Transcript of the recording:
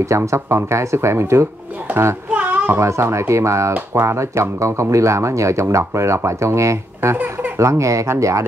Chăm sóc con cái sức khỏe mình trước ha. Hoặc là sau này khi mà qua đó chồng con không đi làm á, nhờ chồng đọc rồi đọc lại cho nghe ha, lắng nghe khán giả.